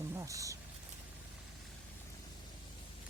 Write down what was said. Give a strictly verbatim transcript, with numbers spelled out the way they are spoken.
Var.